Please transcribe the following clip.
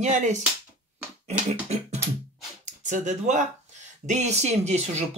Менялись. CD2. DE7 здесь уже.